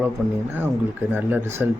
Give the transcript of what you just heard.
பண்ணிங்கன்னா உங்களுக்கு நல்ல ரிசல்ட்.